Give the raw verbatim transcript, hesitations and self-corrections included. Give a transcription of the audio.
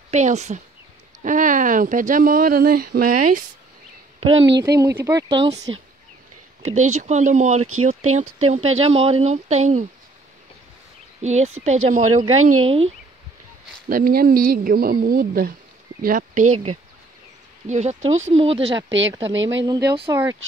Pensa, ah, um pé de amora, né? Mas pra mim tem muita importância. Porque desde quando eu moro aqui eu tento ter um pé de amora e não tenho. E esse pé de amora eu ganhei da minha amiga, uma muda já pega. E eu já trouxe muda já pego também, mas não deu sorte.